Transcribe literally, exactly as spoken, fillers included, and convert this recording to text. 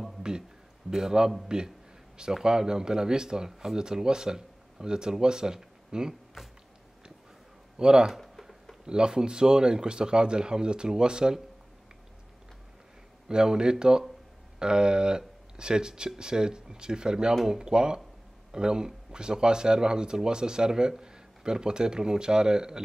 Rabbi, bi Rabbi. Questo qua abbiamo appena visto, Hamzatul Wasl, Hamzatul Wasl. Mm? Ora, la funzione in questo caso del Hamzatul Wasl, abbiamo detto, eh, se, se ci fermiamo qua, abbiamo, questo qua serve, Hamzatul Wasl serve per poter pronunciare.